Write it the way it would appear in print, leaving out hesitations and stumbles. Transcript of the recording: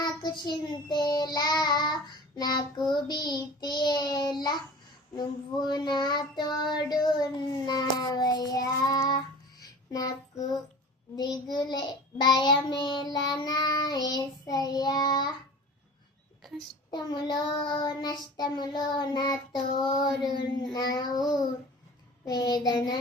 నాకు చింతేలా, నాకు భీతి ఎలా, నువ్వు నా తోడు ఉన్నావయ్యా. నాకు దిగులే భయమేలా నా యేసయ్యా. కష్టములో నష్టములో నా తోడున్నావు, వేదన.